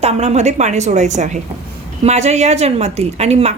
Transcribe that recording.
तामणामध्ये पाणी सोडायचं आहे. माझ्या या जन्मातील आणि